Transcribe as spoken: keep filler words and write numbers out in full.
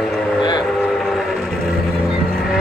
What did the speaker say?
Yeah.